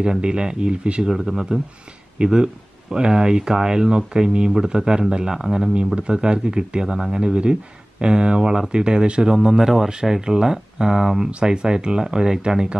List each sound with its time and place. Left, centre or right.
0.0 s speech: right
1.0 s speech: centre
2.1 s speech: right